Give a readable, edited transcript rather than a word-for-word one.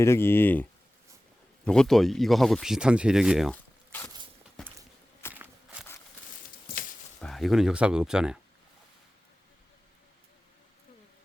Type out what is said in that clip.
세력이 이것도 이거하고 비슷한 세력이에요. 아, 이거는 역사가 없잖아요.